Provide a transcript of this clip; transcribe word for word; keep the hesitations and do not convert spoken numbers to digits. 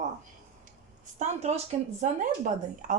Стан трошки занедбаний, але.